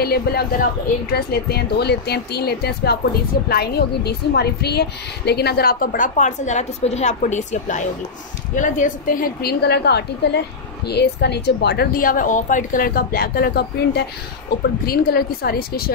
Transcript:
Available है। अगर आप एक ड्रेस लेते हैं, दो लेते हैं, तीन लेते हैं, इस पर आपको डीसी अप्लाई नहीं होगी। डीसी हमारी फ्री है, लेकिन अगर आपका बड़ा पार्सल जा रहा है तो उस पर जो है आपको डीसी अप्लाई होगी। ये वाला देख सकते हैं, ग्रीन कलर का आर्टिकल है। ये इसका नीचे बॉर्डर दिया हुआ है, of white colour का, ब्लैक कलर का प्रिंट है, ऊपर ग्रीन कलर की सारी इसकी।